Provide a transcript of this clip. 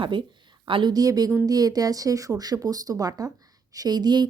খাবে। আলু দিয়ে বেগুন দিয়ে এতে আছে সর্ষে পোস্ত বাটা, সেই দিয়েই।